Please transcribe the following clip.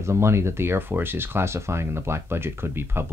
The money that the Air Force is classifying in the black budget could be public.